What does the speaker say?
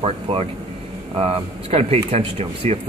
Spark plug. Just kind of pay attention to them, see if